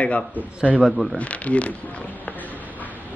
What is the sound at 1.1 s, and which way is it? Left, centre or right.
Speech, left.